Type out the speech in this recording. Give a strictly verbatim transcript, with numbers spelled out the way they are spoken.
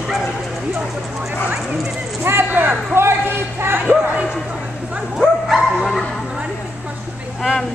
Pepper, Corgi Pepper. Um.